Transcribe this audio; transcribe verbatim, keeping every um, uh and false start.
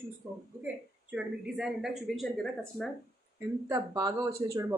చూసుకోండి. ఓకే, చూడండి, మీకు డిజైన్ ఇందాక చూపించాను కదా కస్టమర్, ఎంత బాగా వచ్చిందో చూడండి.